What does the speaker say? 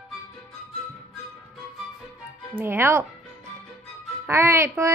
May help. All right, boys.